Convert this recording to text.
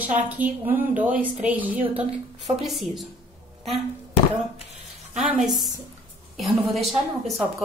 Deixar aqui 1, 2, 3 dias, o tanto que for preciso, tá? Então, mas eu não vou deixar não, pessoal, porque